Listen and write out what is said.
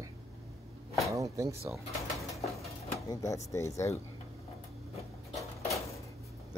I don't think so. I think that stays out.